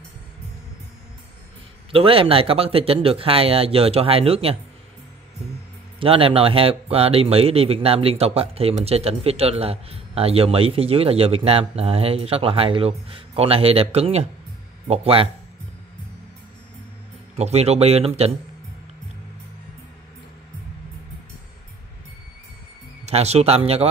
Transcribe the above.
Đối với em này các bác có thể chỉnh được 2 giờ cho hai nước nha. Nếu anh em nào hay đi Mỹ đi Việt Nam liên tục á, thì mình sẽ chỉnh phía trên là giờ Mỹ, phía dưới là giờ Việt Nam. Đấy, rất là hay luôn. Con này thì đẹp cứng nha, bọc vàng, một viên ruby nắm chỉnh, hàng sưu tầm nha các bác.